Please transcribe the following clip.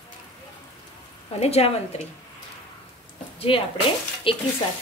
અને જાવંત્રી, જે આપણે એકી સાથે.